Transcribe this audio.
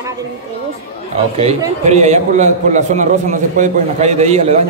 Ah, ok. Pero y allá por la zona rosa no se puede, pues en la calle de ahí aledaña.